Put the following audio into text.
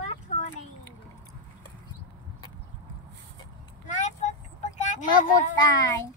Mabutai.